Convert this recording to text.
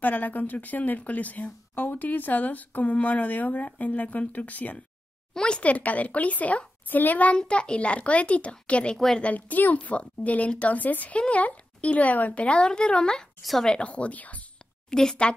Para la construcción del Coliseo o utilizados como mano de obra en la construcción. Muy cerca del Coliseo se levanta el Arco de Tito, que recuerda el triunfo del entonces general y luego emperador de Roma sobre los judíos. Destaca